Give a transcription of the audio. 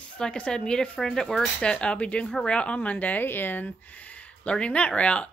Like I said, meet a friend at work that I'll be doing her route on Monday and learning that route.